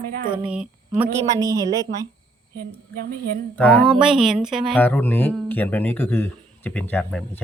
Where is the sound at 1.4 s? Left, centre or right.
Centre.